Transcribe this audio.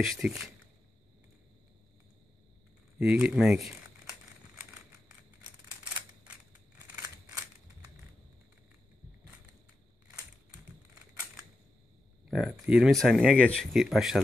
Geçtik. İyi gitmek. Evet, 20 saniye geç başladı.